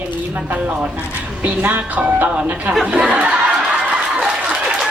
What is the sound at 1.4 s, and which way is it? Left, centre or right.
Speech, right.